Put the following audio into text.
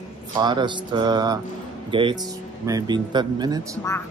Farthest gates maybe in 10 minutes.